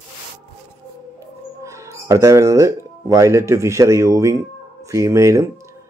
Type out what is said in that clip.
അടുത്ത വരുന്നത് violet Fisher യൂവിങ് ഫീമെയിലും.